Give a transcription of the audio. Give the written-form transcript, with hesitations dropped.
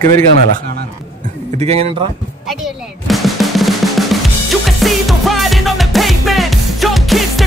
കാണാലോ. എത്തിക്ക് എങ്ങനെയുണ്ടാ? അടിപൊളിയാണ്. You can see the writing on the pavement. Young kids.